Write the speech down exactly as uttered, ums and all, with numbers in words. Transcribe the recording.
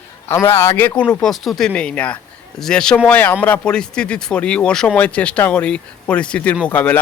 আমরা আগে কোনো প্রস্তুতি নেই না, যে সময় আমরা পরিস্থিতিত পড়ি ও সময় চেষ্টা করি পরিস্থিতির মোকাবেলা।